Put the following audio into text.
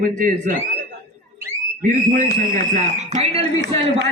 म्हणजेच मिरजोळे संघाचा final whistle.